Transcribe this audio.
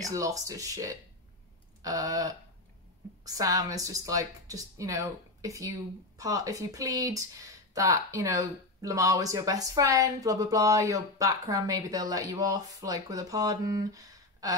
He's lost his shit. Sam is just like, just, you know, if you plead that, you know, Lamar was your best friend, blah, blah, blah, your background, maybe they'll let you off, like, with a pardon.